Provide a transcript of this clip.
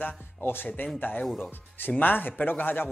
O 70 euros. Sin más, espero que os haya gustado.